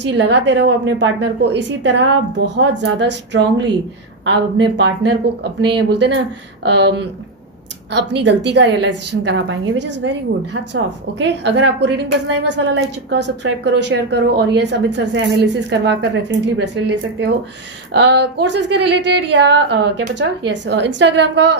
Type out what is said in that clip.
लगाते रहो अपने पार्टनर को। इसी तरह बहुत ज़्यादा स्ट्रांगली आप अपने पार्टनर को अपने बोलते ना अपनी गलती का रियलाइजेशन करा पाएंगे, which is very good, hats off. Okay, अगर आपको रीडिंग पसंद आई मस्त वाला लाइक चिपकाओ, सब्सक्राइब करो, शेयर करो और यस अमित सर से एनालिसिस करवा कर डेफिनेटली ब्रेसलेट ले सकते हो। कोर्सेज के रिलेटेड या क्या बचा, यस इंस्टाग्राम का।